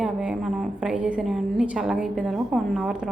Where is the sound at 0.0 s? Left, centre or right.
Centre.